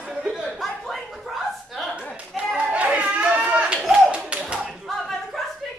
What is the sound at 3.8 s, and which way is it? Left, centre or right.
Clapping, centre.